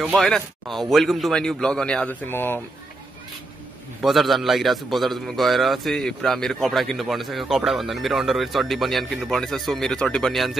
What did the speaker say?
म होइन, welcome to my new vlog. अनि आज चाहिँ म बजार जानु लागिरहेको छु। बजारमा गएर चाहिँ पुरा मेरो कपडा किन्नु पर्ने छ। कपडा भन्दा पनि मेरो अन्डरवेयर, चड्डी बनियान किन्नु पर्ने छ। सो मेरो चड्डी बनियान।